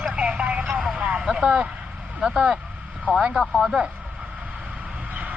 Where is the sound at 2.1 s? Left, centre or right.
Right.